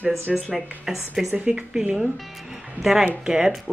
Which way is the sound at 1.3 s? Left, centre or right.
Right.